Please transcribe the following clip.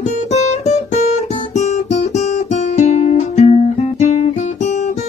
(no speech)